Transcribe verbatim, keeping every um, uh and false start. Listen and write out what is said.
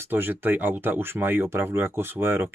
To, že ty auta už mají opravdu jako svoje roky.